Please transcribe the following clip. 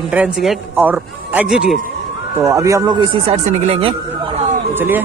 Entrance gate और exit gate. तो अभी हम लोग इसी साइड से निकलेंगे। तो चलिए।